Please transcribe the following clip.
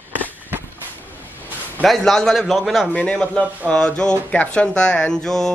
guys last वाले vlog में ना मैंने मतलब जो कैप्शन था एंड जो